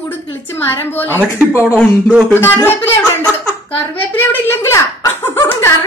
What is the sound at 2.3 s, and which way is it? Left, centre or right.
Speech, left.